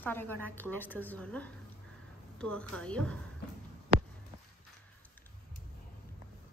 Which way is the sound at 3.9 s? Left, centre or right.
Right.